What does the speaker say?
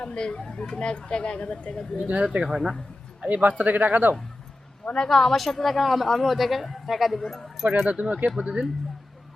2-3 হাজার টাকা, 1000 টাকা, 2-3 হাজার টাকা হয় না? আর এই বাচ্চাটাকে টাকা দাও? অনেকে আমার সাথে টাকা, আমি ওদেরকে টাকা দেবো না। কয় টাকা দাও তুমি ওকে প্রতিদিন?